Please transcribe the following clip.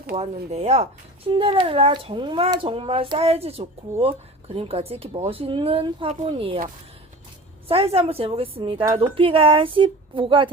보았는데요. 신데렐라 정말 정말 사이즈 좋고 그림까지 이렇게 멋있는 화분이에요. 사이즈 한번 재보겠습니다. 높이가 15가.